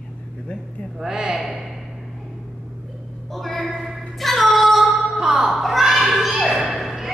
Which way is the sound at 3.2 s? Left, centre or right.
Centre.